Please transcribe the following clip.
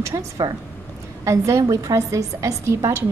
Transfer. And then we press this SD button.